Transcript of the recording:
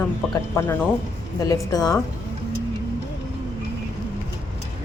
நம்ம இப்போ கட் பண்ணணும். இந்த லெஃப்ட்டு தான்.